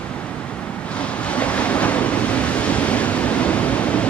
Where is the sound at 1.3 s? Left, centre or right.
Left.